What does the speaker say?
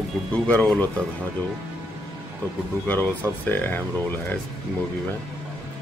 गुड्डू का रोल होता था जो, तो गुड्डू का रोल सबसे अहम रोल है इस मूवी में।